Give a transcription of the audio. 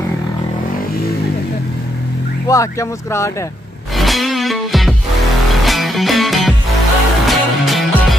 वाह क्या मुस्कुराहट है।